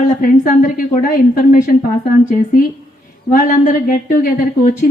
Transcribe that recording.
వాళ్ళ ఫ్రెండ్స్ అందరికీ కూడా information pass on చేసి వాళ్ళందరూ గెట్ టుగెదర్కి వచ్చి.